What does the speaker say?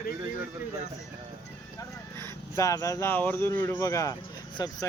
दादाचा आवर्जून व्हिडिओ बघा. सबस्क्राईब.